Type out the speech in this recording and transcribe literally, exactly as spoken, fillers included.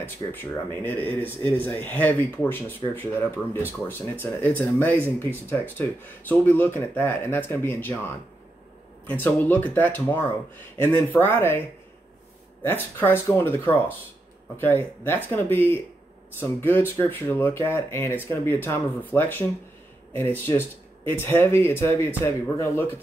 Scripture. I mean, it, it is it is a heavy portion of Scripture, that Upper Room Discourse, and it's an, it's an amazing piece of text too. So we'll be looking at that, and that's gonna be in John. And so we'll look at that tomorrow. And then Friday, that's Christ going to the cross. Okay, that's gonna be some good scripture to look at, and it's gonna be a time of reflection, and it's just, it's heavy, it's heavy, it's heavy. We're gonna look at